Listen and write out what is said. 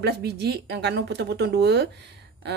Biji yang Kak Noh potong-potong dua.